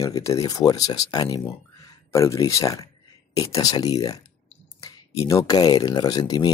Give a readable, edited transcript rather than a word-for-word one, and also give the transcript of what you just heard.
Que te dé fuerzas, ánimo para utilizar esta salida y no caer en el resentimiento.